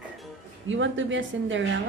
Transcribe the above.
You want to be a Cinderella?